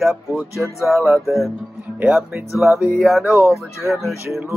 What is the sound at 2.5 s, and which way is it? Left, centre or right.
Speech, centre.